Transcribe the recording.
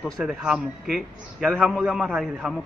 Entonces ya dejamos de amarrar y dejamos.